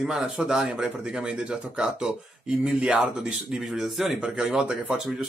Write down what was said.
Settimana su Adani avrei praticamente già toccato il miliardo di visualizzazioni, perché ogni volta che faccio un video.